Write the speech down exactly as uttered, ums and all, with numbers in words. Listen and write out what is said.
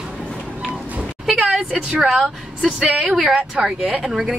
Hey guys, it's Jarrell. So today we are at Target and we're gonna